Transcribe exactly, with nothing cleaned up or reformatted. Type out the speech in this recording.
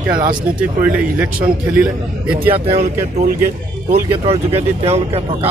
ৰাজনীতি কৰিলে, ইলেকশ্যন খেলিলে। এতিয়া তেওঁলোকে টোল গেট, টোল গেটৰ যোগেদি তেওঁলোকে টকা।